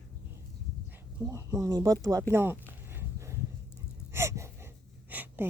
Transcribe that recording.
โอ้ หม่องนี้บ่ตั๋วพี่น้อง แต่